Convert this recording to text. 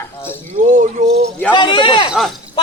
ஐயோ ஐயோ. சரி. ஆ.